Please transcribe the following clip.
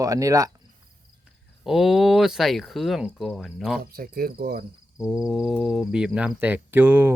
อันนี้ละ โอ้ ใส่เครื่องก่อนเนาะ ครับ ใส่เครื่องก่อน โอ้ บีบน้ำแตกจู